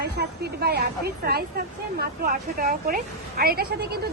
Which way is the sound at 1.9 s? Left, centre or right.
Right.